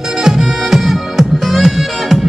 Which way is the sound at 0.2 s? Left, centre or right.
Centre.